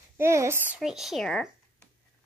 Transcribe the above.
This right here.